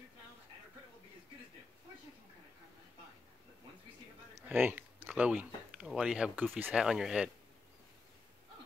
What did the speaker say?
Hey, Chloe, why do you have Goofy's hat on your head?